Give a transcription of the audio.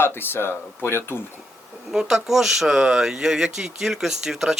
Порятунку. Ну також в якій кількості втрачається.